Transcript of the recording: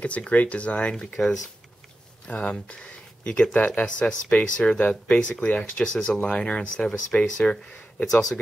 It's a great design because you get that SS spacer that basically acts just as a liner instead of a spacer. It's also